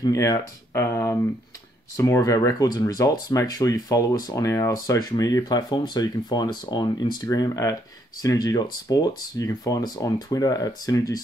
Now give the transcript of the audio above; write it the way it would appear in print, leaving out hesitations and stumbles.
Out some more of our records and results, make sure you follow us on our social media platforms. So you can find us on Instagram @synergy.sports. You can find us on Twitter at Synergy.